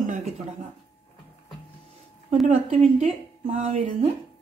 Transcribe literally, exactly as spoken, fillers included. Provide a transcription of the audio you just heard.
ഉണ്ടാക്കി തുടങ്ങാം. ഒരു പത്ത് മിനിറ്റ് മാവിരുന്ന്.